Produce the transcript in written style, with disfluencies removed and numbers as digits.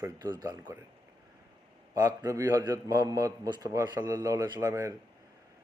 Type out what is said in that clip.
ফেরদৌস দান করেন। পাক নবী হজরত মোহাম্মদ মুস্তফা সাল্লাল্লাহু আলাইহি সাল্লামের।